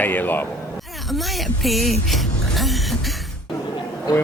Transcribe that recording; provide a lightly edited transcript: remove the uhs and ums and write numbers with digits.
ရိုက်ရဲသွားပေါ့။ အဲ့ဒါအမရဲ့အဖေ။ ကို။